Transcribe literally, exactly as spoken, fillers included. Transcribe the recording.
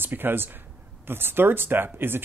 Because the third step is if